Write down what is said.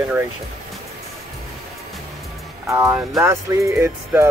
Generation. Lastly, it's the